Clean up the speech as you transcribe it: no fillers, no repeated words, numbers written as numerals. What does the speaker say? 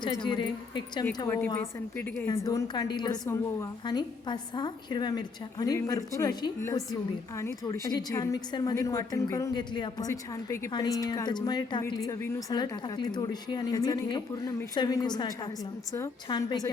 जिरे, एक चमचा एक वाटी ओवा, बेसन पीठ घ्यायचं, 2 कांडी लसूण ओवा आणि 5-6 हिरव्या मिरच्या आणि भरपूर अशी कोथिंबीर आणि थोडीशी अशी छान मिक्सरमधून वाटण करून घेतली आपण. अशी छानपैकी आणि त्याच्यामध्ये टाकली हळद टाकली थोडीशी आणि मीठ हे पूर्ण चवीनुसार टाकलं छानपैकी.